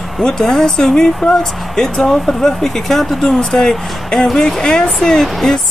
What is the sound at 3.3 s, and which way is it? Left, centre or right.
Speech, left.